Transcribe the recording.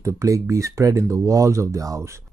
The plague be spread in the walls of the house.